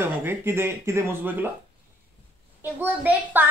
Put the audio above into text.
মুখে কি দিয়ে মুছবো এগুলো? এগুলো দিয়ে।